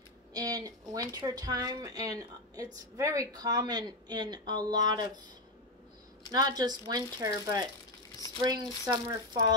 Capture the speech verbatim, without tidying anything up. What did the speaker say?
In winter time, and it's very common in a lot of, not just winter, but spring, summer, fall.